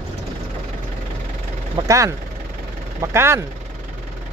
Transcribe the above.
บักก้าน บักก้าน